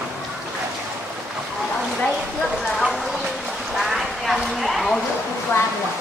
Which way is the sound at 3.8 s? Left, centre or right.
Centre.